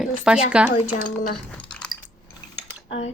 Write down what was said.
Dur, siyah Başka? koyacağım buna.